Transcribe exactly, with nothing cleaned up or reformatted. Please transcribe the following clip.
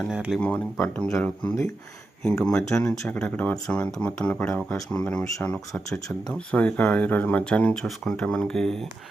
Early morning పడడం జరుగుతుంది. ఇంకా మధ్యాహ్నం నుంచి ఎక్కడెక్కడ వర్షం ఎంత మొత్తంలో పడే అవకాశం ఉందనే విషయాన్ని ఒకసారి చర్చిద్దాం. సో ఇక ఈరోజు మధ్యాహ్నం చూసుకుంటే మనకి.